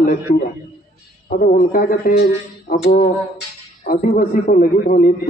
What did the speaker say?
ᱞᱟᱹᱠᱛᱤᱜᱼᱟ᱾ ᱟᱫᱚ ᱚᱱᱠᱟ ᱜᱮ ᱛᱮᱦᱮᱧ ᱟᱵᱚ ᱟᱹᱫᱤᱵᱟᱹᱥᱤ ᱠᱚ ᱞᱟᱹᱜᱤᱫ ᱦᱚᱸ ᱱᱤᱛ।